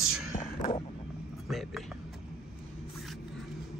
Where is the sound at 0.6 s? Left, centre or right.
Left.